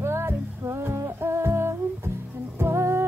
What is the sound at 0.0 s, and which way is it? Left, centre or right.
Music, right.